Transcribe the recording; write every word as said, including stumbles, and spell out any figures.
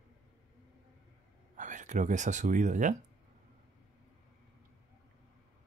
A ver, creo que se ha subido ya.